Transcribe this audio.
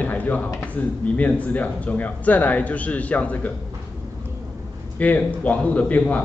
台就好，是里面的资料很重要。再来就是像这个，因为网络的变化。